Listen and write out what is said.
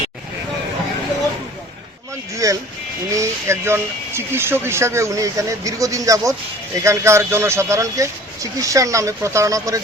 রহমান জুয়েল, উনি একজন চিকিৎসক হিসাবে উনি এখানে দীর্ঘদিন যাবৎ এখানকার জনসাধারণকে চিকিৎসার নামে প্রতারণা করে।